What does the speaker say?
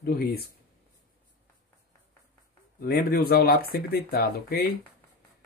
do risco. Lembre de usar o lápis sempre deitado, ok?